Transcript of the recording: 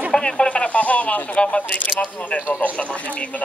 これからパフォーマンス頑張っていきますので、どうぞお楽しみください。